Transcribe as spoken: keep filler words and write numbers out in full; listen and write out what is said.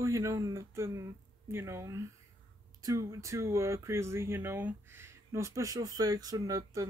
You know, nothing, you know, too, too, uh, crazy, you know, no special effects or nothing.